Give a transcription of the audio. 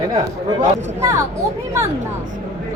না, অভিমান না।